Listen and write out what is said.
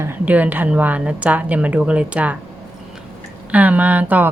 เดือนธันวานะจ๊ะ เดี๋ยวมาดูกันเลยจ้ะ มาต่อ